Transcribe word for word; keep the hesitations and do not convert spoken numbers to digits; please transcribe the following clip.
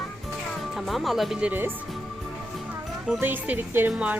Tamam, alabiliriz. Burada istediklerim var.